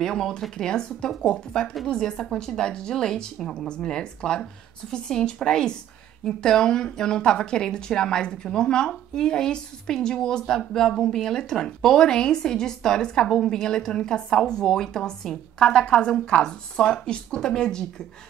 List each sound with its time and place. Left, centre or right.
0.0 s speech: centre